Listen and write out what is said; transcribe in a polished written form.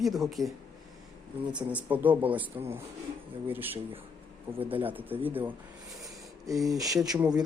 Відгуки. Мені це не сподобалось, тому я вирішив їх повидаляти те відео. І ще чому.